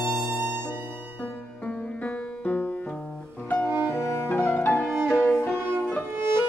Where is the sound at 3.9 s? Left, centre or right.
Left.